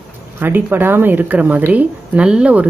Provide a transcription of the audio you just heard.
அடிப்படாமல் இருக்கிற மாதிரி நல்ல ஒரு